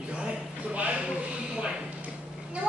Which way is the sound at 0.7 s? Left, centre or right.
Right.